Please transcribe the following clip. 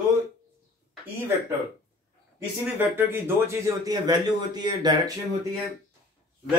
तो E vector, किसी भी वेक्टर की दो चीजें होती है, वैल्यू होती है, डायरेक्शन होती है।